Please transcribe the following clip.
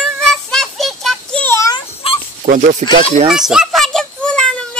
Você fica criança. Quando eu ficar criança. Você pode pular no